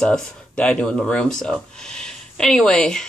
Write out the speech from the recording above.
Stuff that I do in the room. So anyway,